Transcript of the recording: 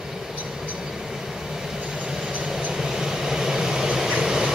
(no speech)